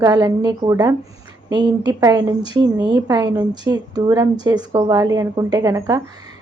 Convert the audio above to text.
రోగాలన్నీ కూడా నీ ఇంటిపై నుంచి, నీ పై నుంచి దూరం చేసుకోవాలి అనుకుంటే కనుక.